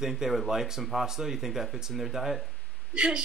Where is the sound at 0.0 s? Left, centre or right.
Centre.